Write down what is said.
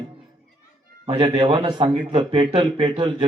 माझ्या देवानं सांगितलं, पेटल पेटल.